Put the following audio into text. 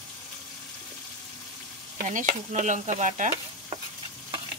এখানে শুকনো লঙ্কা বাটা।